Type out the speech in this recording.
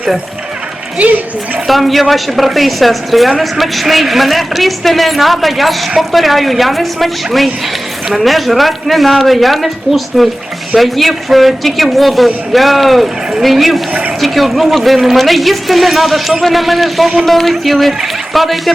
Там є ваші брати і сестри. Я не смачний, мене гризти не надо, я ж повторяю, я не смачний. Мене жрать не надо, я не вкусний. Я їв тільки воду, я не їв тільки одну годину. Мене їсти не надо, що ви на мене знову налетіли? Падайте.